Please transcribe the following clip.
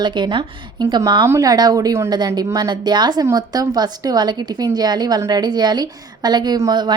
వాళ్ళకైనా ఇంకా మామూలు హడావుడి ఉండదండి. మన ధ్యాస మొత్తం ఫస్ట్ వాళ్ళకి టిఫిన్ చేయాలి, వాళ్ళని రెడీ చేయాలి, వాళ్ళకి.